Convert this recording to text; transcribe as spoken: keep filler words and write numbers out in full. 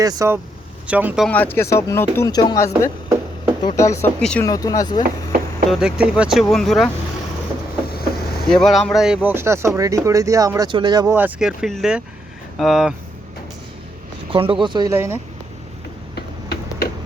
সব চং টং আজকে সব নতুন চং আসবে, টোটাল সব কিছু নতুন আসবে। তো দেখতেই পাচ্ছ বন্ধুরা, এবার আমরা এই বক্সটা সব রেডি করে দিয়ে আমরা চলে যাব আজকের ফিল্ডে খণ্ডঘোষ ওই লাইনে।